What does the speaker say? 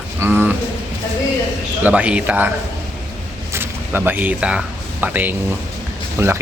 Labahita. Labahita. Pating. Ang laki.